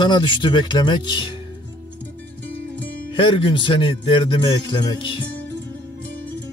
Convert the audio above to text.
Sana düştü beklemek, her gün seni derdime eklemek.